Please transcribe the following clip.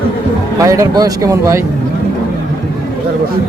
ভাই, এটার বয়স কেমন ভাই?